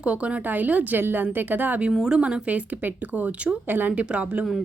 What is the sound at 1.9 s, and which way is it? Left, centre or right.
A woman's voice, centre.